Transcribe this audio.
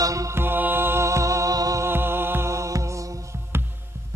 Blancos.